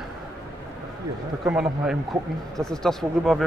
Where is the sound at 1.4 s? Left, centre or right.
Centre.